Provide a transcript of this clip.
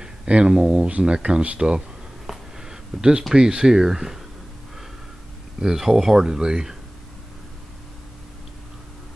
Animals and that kind of stuff. But this piece here is wholeheartedly.